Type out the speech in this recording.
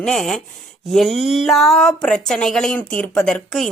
எல்லா பிரச்சனைகளையும் தீர்ப்பதற்கு.